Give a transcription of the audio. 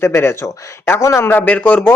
পেরেছো। এখন আমরা বের করব।